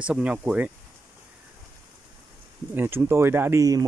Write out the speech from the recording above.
Sông Nho Quế. Chúng tôi đã đi.